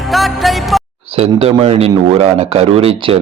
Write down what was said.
செந்தமிழனின் ஊரான கரூரைச் சேர்ந்த.